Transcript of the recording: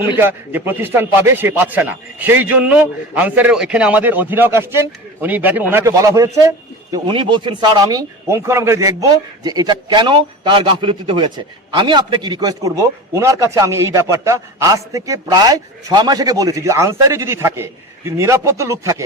ভূমিকা যে প্রতিষ্ঠান পাবে সে পাচ্ছে না। সেই জন্য আনসারের এখানে আমাদের অধিনায়ক আসছেন, উনি ব্যাটিং, ওনাকে বলা হয়েছে, তো উনি বলছেন স্যার আমি পুঙ্খানুপুঙ্খ দেখবো যে এটা কেন তার গাফিলতিতে হয়েছে। আমি আপনাকে রিকোয়েস্ট করব, ওনার কাছে আমি এই ব্যাপারটা আজ থেকে প্রায় 6 মাস আগে বলেছি যে আনসারে যদি থাকে, যদি নিরাপত্তা লোক থাকে।